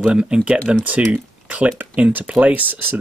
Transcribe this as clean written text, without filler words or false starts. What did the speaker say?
Them and get them to clip into place. So